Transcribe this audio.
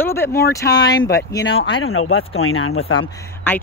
Little bit more time, but you know, I don't know what's going on with them. I